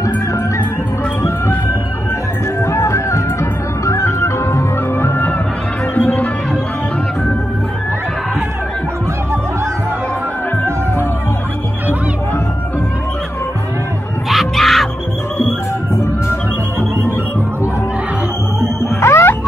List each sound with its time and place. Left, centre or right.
2.6 s music: left
3.8 s organ: left
4.5 s music: left
14.3 s music: centre
18.8 s music: left